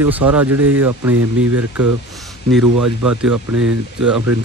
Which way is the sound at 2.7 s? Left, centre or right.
Right.